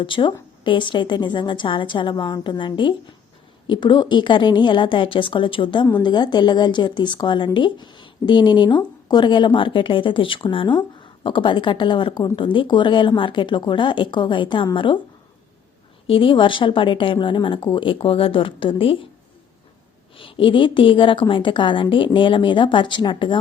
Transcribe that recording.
Taste అయితే నిజంగా చాలా చాలా బాగుంటుందండి. ఇప్పుడు ఈ కర్రీని ఎలా తయారు చేసుకోవాలో చూద్దాం. ముందుగా తెల్లగల్జేరు తీసుకోవాలండి. దీన్ని నేను కూరగాయల మార్కెట్లో అయితే తెచ్చుకున్నాను. ఒక 10 కట్టల వరకు ఉంటుంది. కూరగాయల మార్కెట్లో కూడా ఎక్కువగా అయితే అమ్మరు. ఇది వర్షాలు పడే టైంలోనే మనకు ఎక్కువగా దొరుకుతుంది. ఇది తీగ రకం అయితే కాదండి, నేల మీద పరిచినట్టుగా.